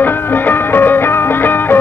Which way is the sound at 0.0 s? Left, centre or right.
Left.